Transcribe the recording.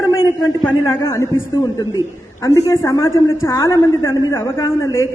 పనిలాగా అనిపిస్తూ ఉంటుంది. అందుకే సమాజంలో చాలా మంది దాని మీద అవగాహన లేక.